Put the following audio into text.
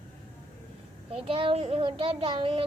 এটা ওটা।